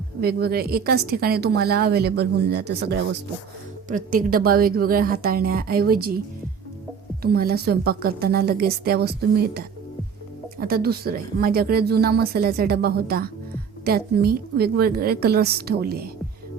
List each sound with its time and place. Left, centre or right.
0.2 s speech: right
3.8 s speech: right
7.2 s speech: right
10.6 s speech: right